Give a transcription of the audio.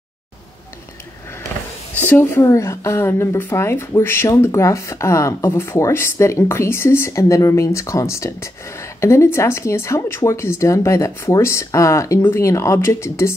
So for number 5, we're shown the graph of a force that increases and then remains constant. And then it's asking us how much work is done by that force in moving an object.